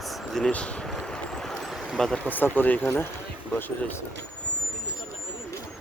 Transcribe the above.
জিনিস বাজার খরচা করে এখানে বসে রয়েছে।